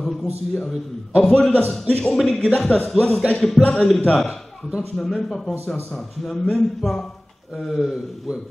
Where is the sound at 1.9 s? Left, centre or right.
Left.